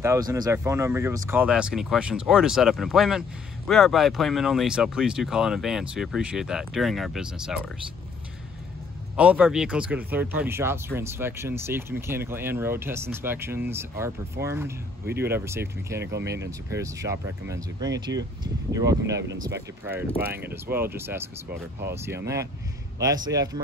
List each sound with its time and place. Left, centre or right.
0.0 s speech: centre
9.1 s speech: centre
16.0 s speech: right
16.4 s speech: centre